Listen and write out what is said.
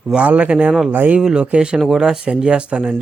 వాళ్ళకి నేను live location కూడా సెండ్ చేస్తానండి.